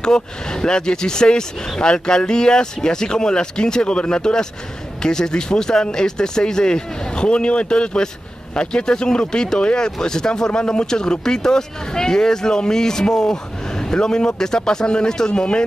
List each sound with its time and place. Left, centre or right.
0.0 s speech: left